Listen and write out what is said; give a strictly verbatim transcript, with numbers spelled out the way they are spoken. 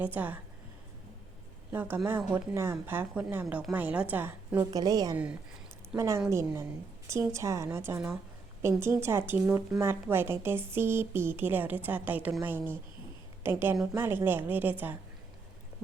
ด้อจ้ะ เลาก็มารดน้ำผักรดน้ำดอกไม้เลาจ้ะ นุชก็เลย อั่น มานั่งเล่น อั่น ชิงช้าเนาะจ้ะเนาะ เป็นชิงช้าที่นุชมัดไว้ตั้งแต่สี่ปีที่แล้วเด้อจ้า ใต้ต้นไม้นี่ ตั้งแต่นุชมาแรกแรกเลยเด้อจ้ะ。